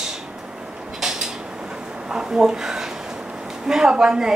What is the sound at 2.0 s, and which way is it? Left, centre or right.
Speech, centre.